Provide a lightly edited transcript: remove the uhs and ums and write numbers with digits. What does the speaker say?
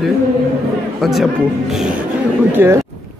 Un diapo. Ok.